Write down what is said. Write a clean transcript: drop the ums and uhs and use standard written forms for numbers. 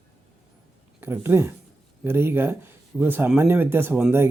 Correct ರೀ? ಹಾಗಾದ್ರೆ ಈಗ ಇವುಗಳ ಸಾಮಾನ್ಯ ವ್ಯತ್ಯಾಸ ಒಂದಾಗಿ.